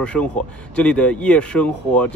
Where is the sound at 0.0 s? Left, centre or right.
Centre.